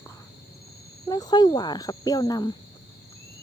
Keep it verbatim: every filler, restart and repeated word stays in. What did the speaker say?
ไม่ค่อยหวานค่ะ เปรี้ยวนำ